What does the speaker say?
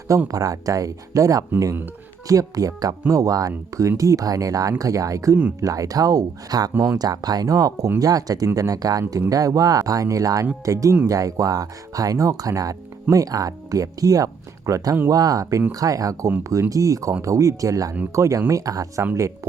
ต้องประหลาดใจระดับหนึ่ง เทียบเปรียบกับเมื่อวานพื้นที่ภายในร้านขยายขึ้นหลายเท่า หากมองจากภายนอกคงยากจะจินตนาการถึงได้ว่าภายในร้านจะยิ่งใหญ่กว่าภายนอกขนาดไม่อาจเปรียบเทียบ กระทั่งว่าเป็นค่ายอาคมพื้นที่ของทวีปเทียนหลันก็ยังไม่อาจสำเร็จผ